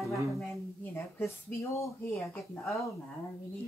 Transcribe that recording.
I recommend, you know, because we all here are getting old now and we need.